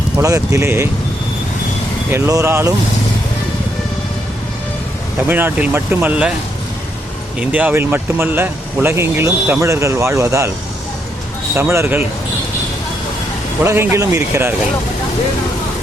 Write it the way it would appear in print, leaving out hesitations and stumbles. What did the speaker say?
உலகத்திலே எல்லோராலும் தமிழ்நாட்டில் மட்டுமல்ல, இந்தியாவில் மட்டுமல்ல, உலகெங்கிலும் தமிழர்கள் வாழ்வதால் தமிழர்கள் உலகெங்கிலும் இருக்கிறார்கள்.